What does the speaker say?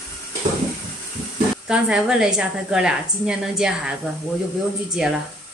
刚才问了一下他哥俩，今天能接孩子，我就不用去接了。